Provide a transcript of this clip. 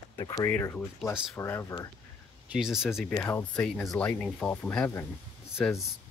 The Creator who is blessed forever. Jesus says he beheld Satan as lightning fall from heaven. It says